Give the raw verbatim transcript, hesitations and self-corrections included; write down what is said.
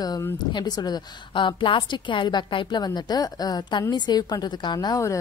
எப்படி சொல்கிறது, plastic carry bag டைப்பில் வந்துட்டு தண்ணி சேவ் பண்ணுறதுக்கான ஒரு.